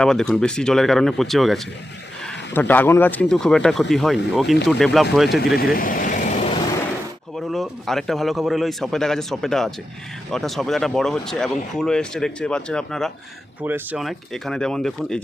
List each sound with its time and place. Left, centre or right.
0.0 s speech: centre
5.7 s vehicle: left
7.3 s speech: centre